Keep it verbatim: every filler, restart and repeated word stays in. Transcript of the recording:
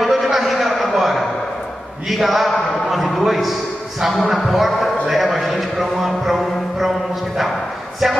Dor de barriga agora. Liga lá para o nove dois, SAMU na porta, leva a gente para um, para um, para um hospital. Se a